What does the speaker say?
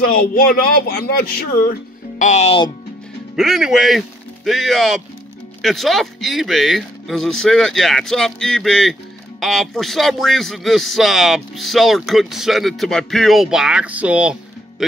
One of, I'm not sure. But anyway, it's off eBay. Does it say that? Yeah, it's off eBay. For some reason, this seller couldn't send it to my P.O. box, so